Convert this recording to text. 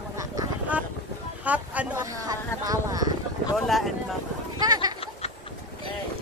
Hot, hot ano? Hot mama. Lola and Mama.